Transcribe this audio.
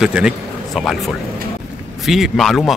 يا نجم، صباح الفل. في معلومة.